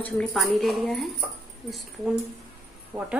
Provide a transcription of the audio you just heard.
हमने पानी ले लिया है, स्पून वाटर।